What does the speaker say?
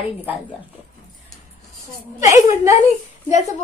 ही निकाल दिया उसको। एक मिनट, नहीं, जैसे।